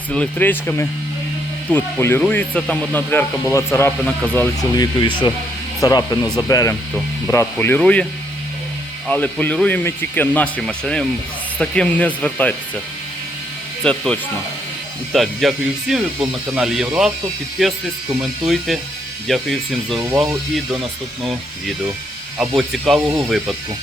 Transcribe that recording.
З електричками. Тут полірується, там одна дверка була царапина, казали чоловікові, що царапину заберемо, то брат полірує. Але поліруємо ми тільки наші машини, з таким не звертайтеся. Це точно. І так, дякую всім, ви були на каналі Євроавто. Підписуйтесь, коментуйте. Дякую всім за увагу і до наступного відео або цікавого випадку.